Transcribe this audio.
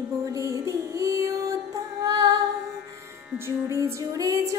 বলে দিও তা জুড়ে জুড়ে।